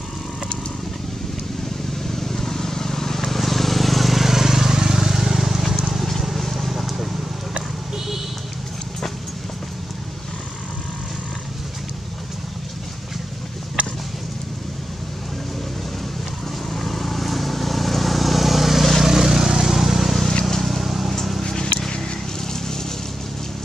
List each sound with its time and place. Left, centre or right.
2.0 s vehicle: centre
5.9 s vehicle: centre
16.7 s vehicle: centre
21.4 s vehicle: left